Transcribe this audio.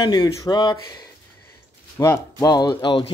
New truck. Well,